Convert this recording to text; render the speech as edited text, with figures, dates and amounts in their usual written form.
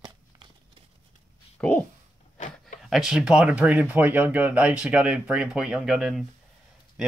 Cool. I actually bought a Brayden Point Young Gun. I actually got a Brayden Point Young Gun in the